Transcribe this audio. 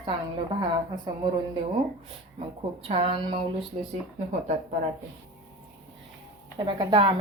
चांगलं असं मुरून देऊ, मग खूप छान मऊ लुसलुसीत होतात पराठे. हे बघा, 10.